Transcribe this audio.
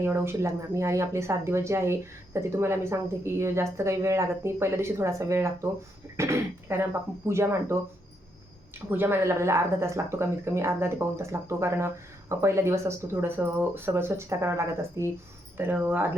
एवढा उशीर लागणार नाही. आणि आपले 7 दिवस जे आहे तर ते तुम्हाला मी सांगते की जास्त काही वेळ लागत नाही. पहिल्या दिवशी थोडासा वेळ लागतो, कारण आपण पूजा मांडतो. पूजा मांडायला आपल्याला अर्धा तास लागतो, कमीत कमी अर्धा ते पाऊण तास लागतो, कारण पहिला दिवस असतो, थोडंसं सगळं स्वच्छता करावं लागत असते. तर आदल्या.